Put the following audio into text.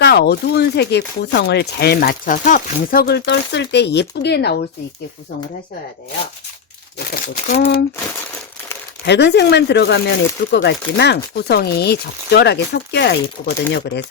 어두운 색의 구성을 잘 맞춰서 방석을 떴을 때 예쁘게 나올 수 있게 구성을 하셔야 돼요. 그래서 보통 밝은 색만 들어가면 예쁠 것 같지만 구성이 적절하게 섞여야 예쁘거든요. 그래서.